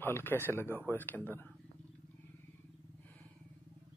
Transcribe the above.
फल कैसे लगा हुआ है इसके अंदर।